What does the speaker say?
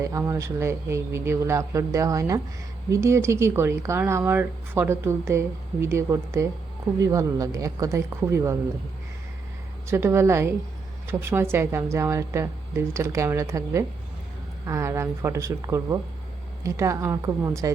আমার আসলে এই ভিডিওগুলো আপলোড দেওয়া হয় না। ভিডিও ঠিকই করি, কারণ আমার ফটো তুলতে, ভিডিও করতে খুবই ভালো লাগে, এক কথায় খুবই ভালো লাগে। ছোটোবেলায় সবসময় চাইতাম যে আমার একটা ডিজিটাল ক্যামেরা থাকবে আর আমি ফটোশ্যুট করব, এটা আমার খুব মন চাই।